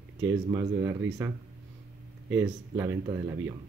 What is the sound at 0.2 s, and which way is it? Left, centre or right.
Speech, centre.